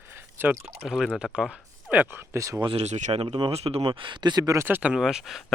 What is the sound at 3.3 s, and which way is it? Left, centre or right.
Speech, right.